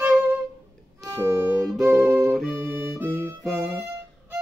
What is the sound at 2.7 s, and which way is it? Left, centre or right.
Music, right.